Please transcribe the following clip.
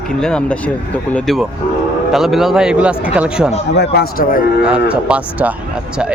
কিনলেন আমরা সে তথ্যগুলো দেবো। তাহলে বিলাল ভাই, এগুলো আজকে কালেকশন? হ্যাঁ ভাই, পাঁচটা ভাই। আচ্ছা, পাঁচটা। আচ্ছা।